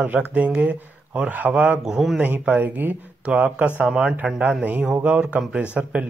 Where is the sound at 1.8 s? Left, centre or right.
Centre.